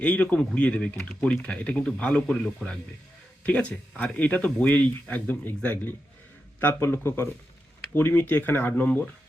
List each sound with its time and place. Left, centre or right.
0.0 s speech: centre